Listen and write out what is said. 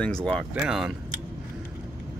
Thing's locked down.